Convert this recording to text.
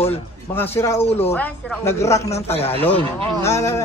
Mga siraulo, Ay, siraulo. Nag-rock ng Tagalog. Naalala.